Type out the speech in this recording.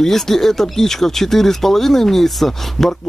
Если эта птичка в 4,5 месяца.